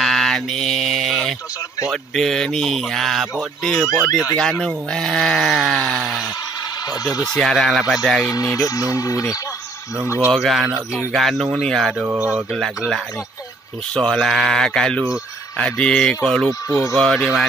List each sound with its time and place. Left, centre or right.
0.0 s mantra: centre
1.9 s speech: centre
6.9 s speech: left
7.3 s speech: centre
8.5 s speech: left
10.3 s speech: centre
12.0 s speech: centre
12.5 s speech: centre
16.6 s speech: left
16.9 s speech: centre